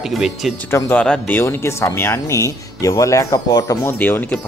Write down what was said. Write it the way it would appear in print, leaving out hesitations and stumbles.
వెచ్చించటం ద్వారా దేవునికి సమయాన్ని ఇవ్వలేకపోవటము, దేవునికి.